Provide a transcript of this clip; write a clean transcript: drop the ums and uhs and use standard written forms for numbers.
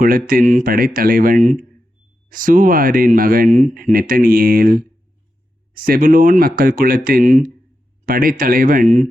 குலத்தின் படைத்தலைவன் சூவாரின் மகன் நெத்தனியேல். செபுலோன் மக்கள் குலத்தின் படைத்தலைவன்